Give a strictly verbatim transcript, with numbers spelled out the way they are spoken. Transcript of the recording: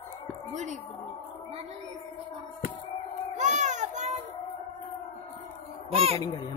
बुड़ी बुड़ी रिकॉर्डिंग करिए।